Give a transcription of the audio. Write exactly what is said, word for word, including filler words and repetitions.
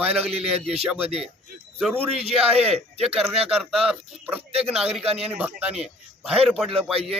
व्हायला लागलेली आहे देशामध्ये. जरुरी जे आहे ते करण्याकरता प्रत्येक नागरिकांनी आणि भक्तांनी बाहेर पडलं पाहिजे.